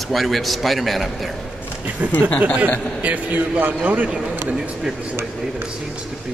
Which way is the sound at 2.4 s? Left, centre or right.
Right.